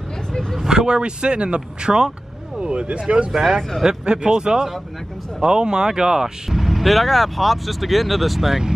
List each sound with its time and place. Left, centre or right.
0.7 s speech: centre
3.3 s speech: centre
3.8 s speech: right